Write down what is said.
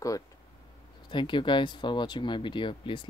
Good. Thank you guys for watching my video. Please.